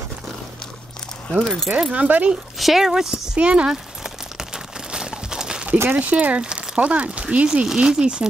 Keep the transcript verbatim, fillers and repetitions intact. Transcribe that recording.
Those are good, huh, buddy? Share with Sienna. You gotta share. Hold on. Easy, easy, Sienna.